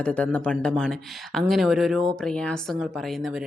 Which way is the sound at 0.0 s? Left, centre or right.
Centre.